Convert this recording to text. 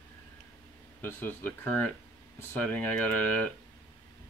This is the current setting I got it at.